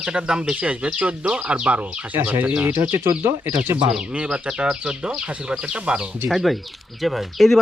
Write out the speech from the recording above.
বাচ্চাটার দাম বেশি আসবে, 14 আর 12 খাসির বাচ্চাটা। এটা হচ্ছে 14, এটা হচ্ছে 12। মেয়ে বাচ্চাটা 14, খাসির বাচ্চাটা 12। জি। সাইদ ভাই। জি ভাই। এই।